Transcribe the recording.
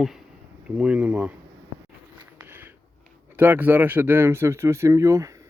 Тому і нема. Так, зараз ще дивимося в цю сім'ю.